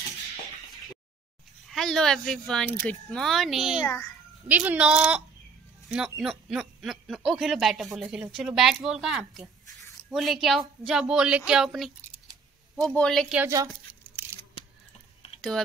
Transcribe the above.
Hello everyone, good morning. Bibu no no no no no no. ओ खेलो bat ball खेलो, चलो bat ball कहाँ है आपके? वो लेके आओ, जाओ बॉल लेके आओ अपनी, वो बॉल लेके आओ जाओ। तो।